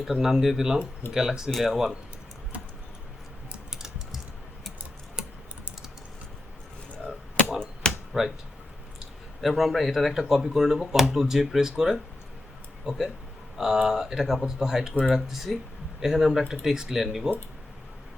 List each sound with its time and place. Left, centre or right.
0.0 s speech: centre
3.7 s typing: centre
7.6 s a sound: centre
8.1 s speech: centre
9.4 s speech: centre